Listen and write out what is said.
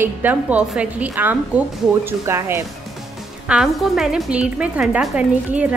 एकदम परफेक्टली आम कुक हो चुका है। आम को मैंने प्लेट में ठंडा करने के लिए।